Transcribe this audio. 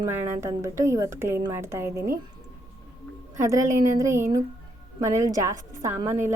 ಮಾಡೋಣ ಅಂತ ಅಂದ್ಬಿಟ್ಟು ಇವತ್ತು ಕ್ಲೀನ್ ಮಾಡ್ತಾಯಿದ್ದೀನಿ. ಅದರಲ್ಲಿ ಏನಂದರೆ ಏನು ಮನೇಲಿ ಜಾಸ್ತಿ ಸಾಮಾನಿಲ್ಲ.